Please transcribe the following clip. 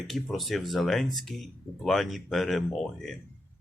Які просив Зеленський у Плані перемоги.